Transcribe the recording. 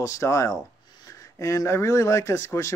style. And I really like that Squisheable